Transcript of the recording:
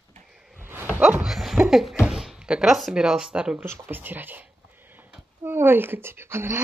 Оп! Как раз собиралась старую игрушку постирать. Ой, как тебе понравилось.